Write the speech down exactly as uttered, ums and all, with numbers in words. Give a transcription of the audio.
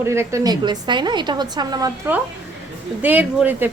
ভরির একটা নেকলেস, তাই না? এটা হচ্ছে আমরা মাত্র দেড় ভরিতে।